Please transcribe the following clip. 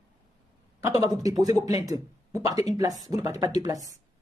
Quand on va vous déposer vos plaintes, vous partez une place, vous ne partez pas deux places.